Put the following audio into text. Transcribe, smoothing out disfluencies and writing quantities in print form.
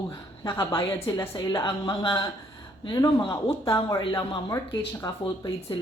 Nakabayad sila sa ilang mga utang or ilang mga mortgage, naka full paid sila.